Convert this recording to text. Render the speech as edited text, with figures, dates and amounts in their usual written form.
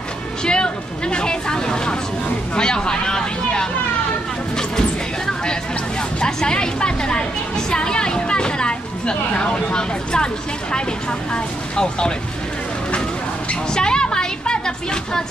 修，那个黑汤也很好吃。他要喊啊，等一下。来，想要一半的来，想要一半的来。不是，知道你先开点，他开。啊，我烧嘞。想要买一半的不用客气。